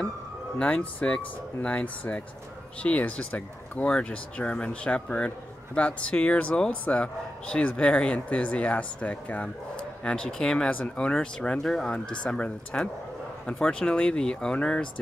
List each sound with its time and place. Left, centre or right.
0.9 s a man's voice: left